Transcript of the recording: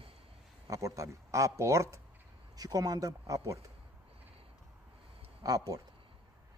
Aportabil. Aport și comandăm aport. Aport.